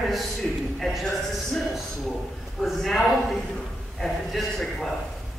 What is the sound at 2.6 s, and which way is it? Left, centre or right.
Speech, centre.